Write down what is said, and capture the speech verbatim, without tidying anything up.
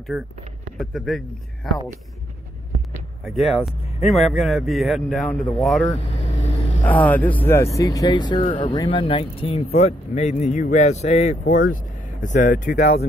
But the big house, I guess. Anyway, I'm gonna be heading down to the water. Uh, this is a Sea Chaser Arima nineteen foot, made in the U S A, of course. It's a two thousand.